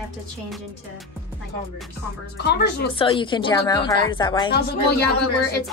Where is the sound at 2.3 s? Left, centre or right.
Left.